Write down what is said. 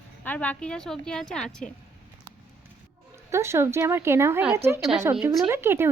আর বাকি যা সবজি আছে আছে। তো সবজি আমার কেনা হয়ে গেছে, এবার সবজিগুলোকে কেটে।